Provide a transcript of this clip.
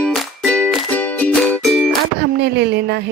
अब हमने ले लेना है।